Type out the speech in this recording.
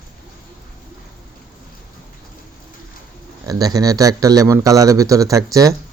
দেখেন এটা একটা লেমন কালারের ভিতরে থাকছে।